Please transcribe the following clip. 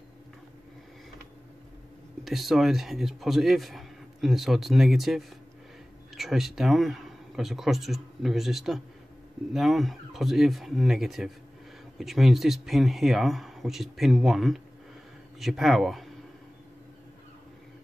This side is positive and this side's negative. Trace it down, goes across the resistor, down, positive, negative, which means this pin here, which is pin 1, is your power.